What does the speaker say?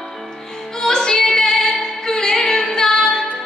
教えてくれるんだ。